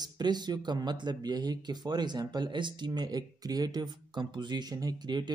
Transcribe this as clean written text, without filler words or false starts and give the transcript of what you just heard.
Expressive का मतलब यह है कि for example ST में एक क्रिएटिव कंपोजिशन है, क्रिएटिव।